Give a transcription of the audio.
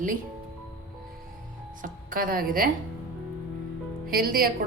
ಇಲ್ಲಿ ಸಕ್ಕತ್ತಾಗಿದೆ, ಹೆಲ್ದಿಯಾಗಿ ಕೂಡ.